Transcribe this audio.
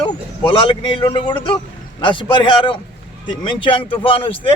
పొలాలకు నీళ్లు ఉండకూడదు, నష్టపరిహారం మించాంగ్ తుఫాను వస్తే.